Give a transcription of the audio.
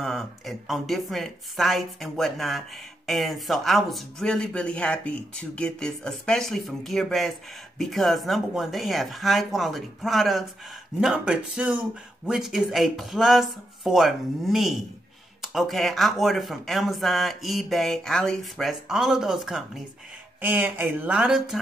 and on different sites and whatnot. And so I was really, really happy to get this, especially from GearBest, because number one, they have high quality products. Number two, which is a plus for me. Okay, I order from Amazon, eBay, AliExpress, all of those companies. And a lot of